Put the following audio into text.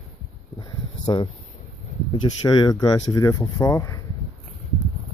So let me just show you guys a video from far.